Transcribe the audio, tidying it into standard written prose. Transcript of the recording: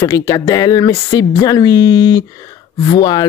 Fricadelle, mais c'est bien lui. Voilà.